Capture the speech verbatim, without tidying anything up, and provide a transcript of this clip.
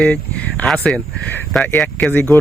আছেন, তা এক কেজি গরু।